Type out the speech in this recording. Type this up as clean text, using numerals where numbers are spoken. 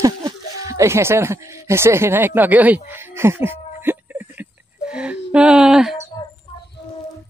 Hese hese naik lagi euy. Ah.